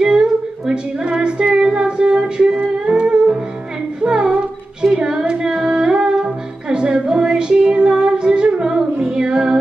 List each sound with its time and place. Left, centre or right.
0.0 s singing: centre
4.0 s music: right